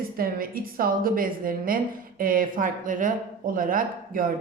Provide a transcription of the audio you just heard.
Sistemi ve iç salgı bezlerinin farkları olarak gördük.